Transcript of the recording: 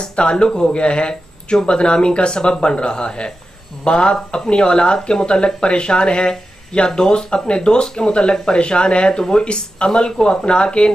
ताल्लुक हो गया है जो बदनामी का सबब बन रहा है। बाप अपनी औलाद के मुतल्लिक परेशान है या दोस्त अपने दोस्त के मुतल्लिक परेशान है, तो वो इस अमल को अपना के।